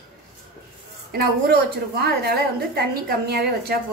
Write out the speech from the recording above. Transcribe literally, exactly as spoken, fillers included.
ஏன்னா ஊற வச்சுருக்கோம், அதனால வந்து தண்ணி கம்மியாகவே வச்சா போதும்.